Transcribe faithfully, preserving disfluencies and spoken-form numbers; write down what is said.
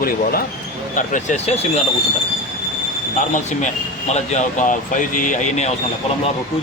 పోవాలా, దాన్ని ప్రెస్ చేస్తే సిమ్ దాంట్లో కూర్చుంటారు. నార్మల్ సిమ్మే, మళ్ళీ ఫైవ్ జీ అవన్నీ అవసరం లేదు. పొలంలో టూ.